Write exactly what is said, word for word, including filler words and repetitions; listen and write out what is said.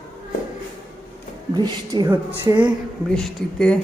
বৃষ্টি হচ্ছে, বৃষ্টিতে।